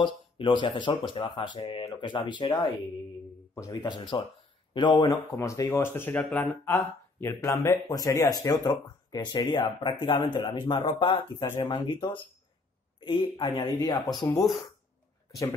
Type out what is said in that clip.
Y luego si hace sol, pues te bajas lo que es la visera y pues evitas el sol. Y luego, bueno, como os digo, este sería el plan A y el plan B pues sería este otro, que sería prácticamente la misma ropa, quizás de manguitos, y añadiría pues un buff, que siempre